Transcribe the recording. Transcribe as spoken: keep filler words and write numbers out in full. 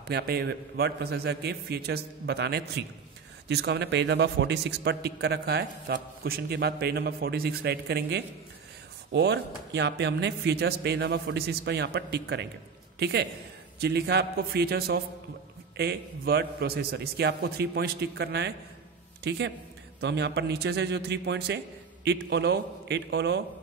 यहाँ पे word processor के फीचर्स बताने थ्री, जिसको हमने page number forty six पर टिक कर रखा है। तो आप क्वेश्चन के बाद page number forty six write करेंगे और यहाँ पे हमने features page number forty six पर यहाँ पर टिक करेंगे। ठीक है, जी लिखा है आपको features of a word processor, इसके आपको थ्री पॉइंट्स टिक करना है। ठीक है, तो हम यहाँ पर नीचे से जो थ्री पॉइंट्स है, it allow it allow.